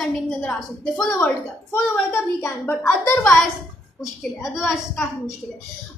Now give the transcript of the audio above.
Team के अंदर आ सकते हैं for the World Cup, for the World Cup he can, but otherwise मुश्किल है, अदरवाइज काफ़ी मुश्किल है।